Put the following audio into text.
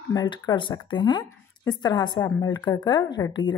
Melt कर सकते हैं। इस तरह से आप मेल्ट कर कर रेडी।